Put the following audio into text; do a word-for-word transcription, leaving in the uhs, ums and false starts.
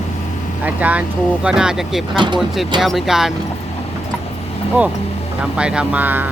อาจารย์ชูก็น่าจะเก็บข้างบนเสร็จแล้วเหมือนกัน โอ้ทำไปทำมา